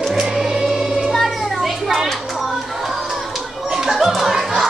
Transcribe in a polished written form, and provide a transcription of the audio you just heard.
Big breath.